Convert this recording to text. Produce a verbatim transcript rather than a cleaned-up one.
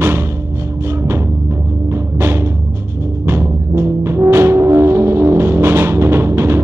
(no speech)